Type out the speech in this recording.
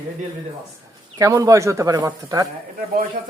ADL বীজের বাচ্চা। কেমন বয়স হতে পারে বাচ্চাটার? হ্যাঁ, এটার বয়স আছে।